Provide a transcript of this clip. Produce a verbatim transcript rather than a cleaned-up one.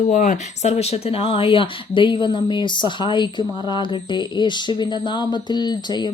സർവശക്തനായ ദൈവം നമ്മെ സഹായിക്കുമാറാകട്ടെ. യേശുവിന്റെ നാമത്തിൽ ജയം.